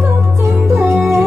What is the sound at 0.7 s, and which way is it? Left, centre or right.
Music, right.